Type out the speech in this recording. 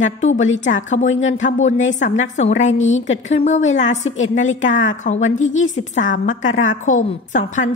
งัดตู้บริจาคขโมยเงินทำบุญในสำนักสงฆ์รายนี้เกิดขึ้นเมื่อเวลา 11 นาฬิกาของวันที่ 23 มกราคม